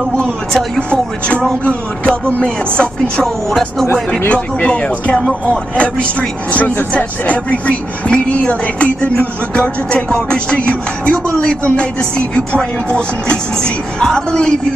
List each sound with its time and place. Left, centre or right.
0.7 s speech: left
4.3 s speech: left
6.5 s a woman's voice: left